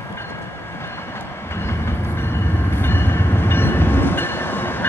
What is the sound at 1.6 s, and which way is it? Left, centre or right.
Train, left.